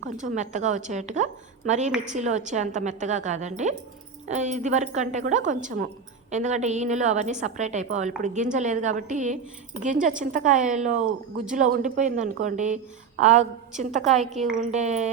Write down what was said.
కొంచెం మెత్తగా వచ్చేటట్టుగా, మరీ మిక్సీలో వచ్చేంత మెత్తగా కాదండి, ఇది వరకు కంటే కూడా కొంచెము, ఎందుకంటే ఈనెలు అవన్నీ సపరేట్ అయిపోవాలి. ఇప్పుడు గింజ లేదు కాబట్టి గింజ చింతకాయలో గుజ్జులో ఉండిపోయింది అనుకోండి, ఆ చింతకాయకి ఉండే.